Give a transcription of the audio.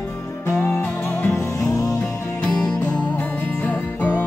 Oh, how many gods have